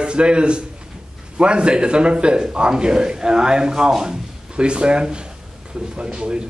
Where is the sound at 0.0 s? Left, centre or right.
Right.